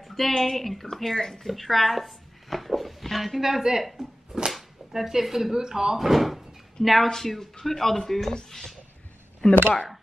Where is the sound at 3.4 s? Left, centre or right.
Centre.